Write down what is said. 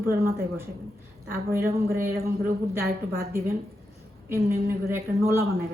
পুরোর মাথায় বসাবেন। তারপর এরকম করে এরকম করে উপর দিয়ে আরেকটু ভাত দিবেন, এমনি এমনি করে একটা নোলা বানাবেন।